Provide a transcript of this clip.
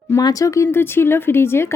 মাছও কিন্তু ছিল ফ্রিজে।